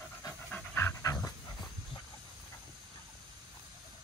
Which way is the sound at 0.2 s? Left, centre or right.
Centre.